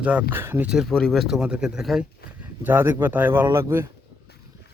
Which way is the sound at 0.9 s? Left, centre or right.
Centre.